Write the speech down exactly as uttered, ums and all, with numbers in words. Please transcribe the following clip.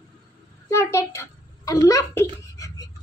Not that I'm happy.